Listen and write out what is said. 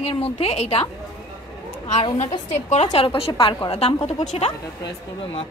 এর মধ্যে এইটা, আর ওনাটা স্টেপ করা, চারপাশে পার করা। দাম কত পড়ছে এটা? এটা প্রাইস পড়বে।